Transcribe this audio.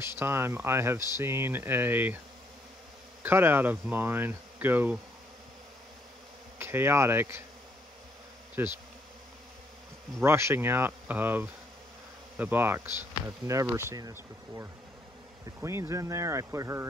First time I have seen a cutout of mine go chaotic, just rushing out of the box. I've never seen this before. The queen's in there. I put her